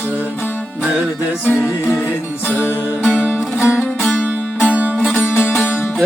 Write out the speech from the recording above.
Neredesin sen?